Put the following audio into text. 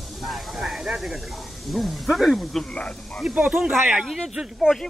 买的这个卡。侬这个又不是买的嘛？你包通卡呀，现在这保险。